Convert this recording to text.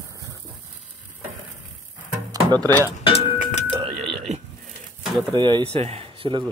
El otro día, ay, ay, ay. El otro día hice, si les gustó.